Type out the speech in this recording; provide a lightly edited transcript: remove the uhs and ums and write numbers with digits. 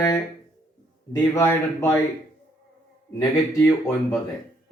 Divided by -9.